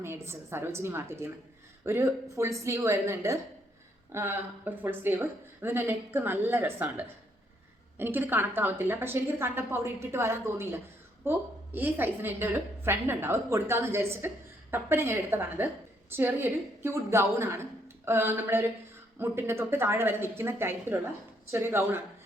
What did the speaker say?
മേടിച്ചത് സരോജിനി മാർക്കറ്റിൽ നിന്ന്. ഒരു ഫുൾ സ്ലീവ് വരുന്നുണ്ട്. ഒരു ഫുൾ സ്ലീവ്. അതിന്റെ നെക്ക് നല്ല രസമുണ്ട്. എനിക്കിത് കണക്കാവത്തില്ല, പക്ഷെ എനിക്കിത് കണ്ടപ്പോൾ അവിടെ ഇട്ടിട്ട് വരാൻ തോന്നിയില്ല. അപ്പോൾ ഈ സൈസിന് എന്റെ ഒരു ഫ്രണ്ട് ഉണ്ട്, അവർക്ക് കൊടുക്കാമെന്ന് വിചാരിച്ചിട്ട് ടപ്പനെ ഞാൻ എടുത്തതാണിത്. ചെറിയൊരു ക്യൂട്ട് ഗൗണാണ്. നമ്മുടെ ഒരു മുട്ടിന്റെ തൊട്ട് താഴെ വരെ നിൽക്കുന്ന ടൈപ്പിലുള്ള ചെറിയ ഗൗണാണ്.